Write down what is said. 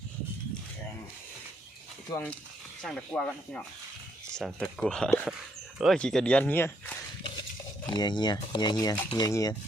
ทวงสร้างตะกั่วกันครับพี่น้อง สร้างตะกั่ว เฮ้ย ขี้กระเดียนเฮีย เฮีย เฮีย เฮีย เฮีย เฮีย เฮีย